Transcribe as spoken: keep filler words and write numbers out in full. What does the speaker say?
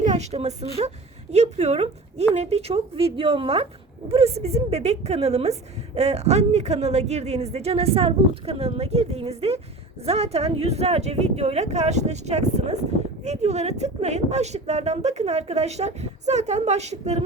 İlaçlamasını da yapıyorum. Yine birçok videom var. Burası bizim bebek kanalımız. Ee, anne kanala girdiğinizde, Caneser Bulut kanalına girdiğinizde zaten yüzlerce videoyla karşılaşacaksınız. Videolara tıklayın, başlıklardan bakın arkadaşlar. Zaten başlıklarım